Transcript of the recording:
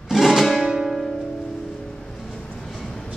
(no speech)